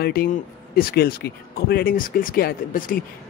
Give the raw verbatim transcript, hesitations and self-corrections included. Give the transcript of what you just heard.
Writing skills की। Copy writing skills क्या है? बेसिकली।